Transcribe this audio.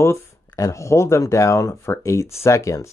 And hold them down for 8 seconds.